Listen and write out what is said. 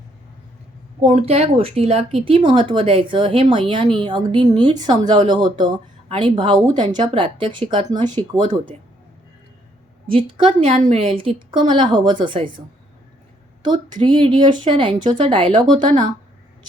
कोणत्या गोष्टीला किती महत्त्व द्यायचं हे मैयानी अगदी नीट समजावलं होतं आणि भाऊ त्यांच्या प्रात्यक्षिकातनं शिकवत होते. जितकं ज्ञान मिळेल तितकं मला हवंच असायचं. तो थ्री इडियट्सच्या रँचोचा डायलॉग होता ना.